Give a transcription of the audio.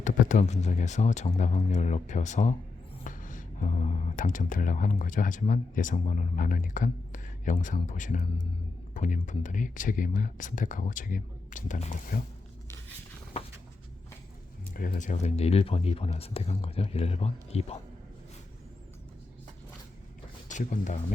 또 패턴 분석해서 정답 확률을 높여서 당첨되려고 하는 거죠. 하지만 예상번호는 많으니까 영상 보시는 본인 분들이 책임을 선택하고 책임진다는 거고요. 그래서 제가 이제 1번, 2번을 선택한 거죠. 1번, 2번. 7번 다음에.